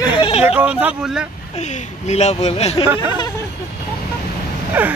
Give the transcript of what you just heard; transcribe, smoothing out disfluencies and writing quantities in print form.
ये कौन सा पुल है? नीला पुल।